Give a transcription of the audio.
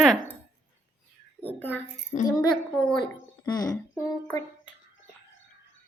ಇದ ತಿನ್ಬೇಕು. ಕೊಟ್ಟು.